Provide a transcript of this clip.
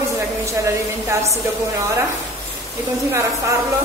Bisogna cominciare ad alimentarsi dopo un'ora e continuare a farlo.